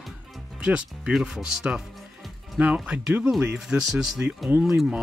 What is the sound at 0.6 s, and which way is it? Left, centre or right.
Speech, centre.